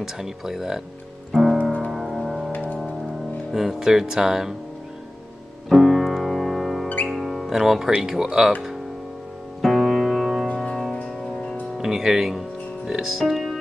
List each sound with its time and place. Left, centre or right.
0.0 s speech: centre
1.3 s piano: centre
1.6 s piano: left
1.9 s music: centre
2.5 s music: left
3.5 s speech: centre
5.7 s music: centre
8.0 s speech: centre
9.6 s music: centre
10.5 s music: centre
11.8 s speech: centre